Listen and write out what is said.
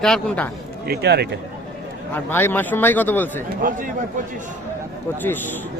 আর কোনটা? এটা আর এটা। আর ভাই মাসুম ভাই কত বলছে? 25।